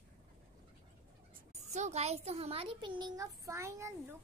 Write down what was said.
So guys, तो हमारी painting का फाइनल लुक।